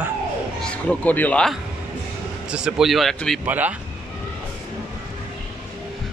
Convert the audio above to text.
Z krokodila. Chce se podívat, jak to vypadá.